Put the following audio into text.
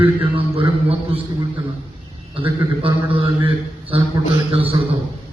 ನಾನು ಬರೀ 30 ವರ್ಷಕ್ಕೆ ಬಿಡ್ತೇನೆ. ಅದಕ್ಕೆ ಡಿಪಾರ್ಟ್ಮೆಂಟ್ದಲ್ಲಿ ಸಣ್ಣ ಪುಟ್ಟ ಕೆಲಸ ಇರ್ತಾವ.